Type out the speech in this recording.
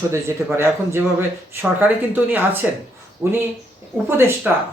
যেতে পারে। এখন যেভাবে সরকারে কিন্তু উনি আছেন, উনি উপদেষ্টা।